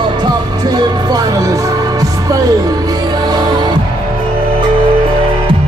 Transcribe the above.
Top 10 finalists, Spain.